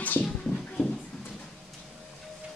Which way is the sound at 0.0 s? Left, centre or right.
Left.